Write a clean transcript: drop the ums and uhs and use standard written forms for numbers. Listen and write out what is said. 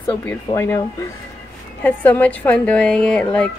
So beautiful, I know. Had so much fun doing it. Like,